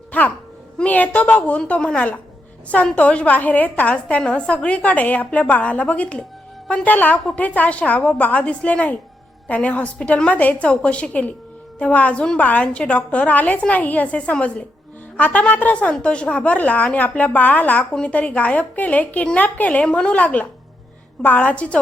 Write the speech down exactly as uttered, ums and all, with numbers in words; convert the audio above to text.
थांब, मी येतो बघून, तो म्हणाला. संतोष बाहेर येताच त्यानं सगळीकडे आपल्या बाळाला बघितले, पण त्याला कुठेच आशा व बाळ दिसले नाही. त्याने हॉस्पिटलमध्ये चौकशी केली तेव्हा अजून बाळांचे डॉक्टर आलेच नाही असे समजले. आता मात्र संतोष घाबरला आणि आपल्या बाळाला कुणीतरी गायब केले, किडनॅप केले म्हणू लागला. बाळाची चौ.